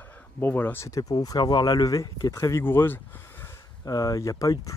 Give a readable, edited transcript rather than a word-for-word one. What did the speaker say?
Bon voilà, c'était pour vous faire voir la levée qui est très vigoureuse. Il n'y a pas eu de pluie.